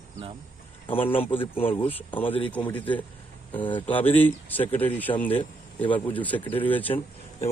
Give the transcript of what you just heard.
নাম? আমার নাম প্রদীপ কুমার ঘোষ। আমাদের এই কমিটিতে ক্লাবেরই সেক্রেটারি সামনে এবার পুজোর সেক্রেটারি হয়েছেন।